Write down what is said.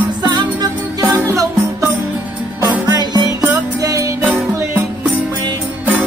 Xám đứng trên lung tung, một hai giây gớt dây đứng liên miên.